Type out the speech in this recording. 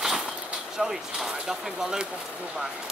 Zoiets, maar dat vind ik wel leuk om te doen, maar.